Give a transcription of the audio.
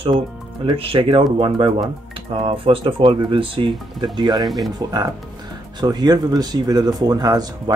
So let's check it out one by one. First of all, we will see the DRMinfo app. So here we will see whether the phone has